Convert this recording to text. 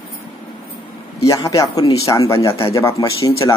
यहाँ पे आपको निशान बन जाता है जब आप मशीन चला।